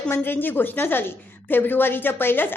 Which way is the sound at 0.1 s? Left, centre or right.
Left.